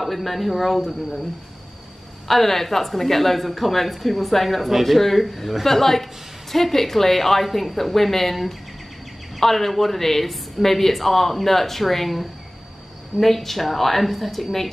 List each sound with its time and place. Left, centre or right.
0.0 s a woman's voice: centre
2.2 s a woman's voice: centre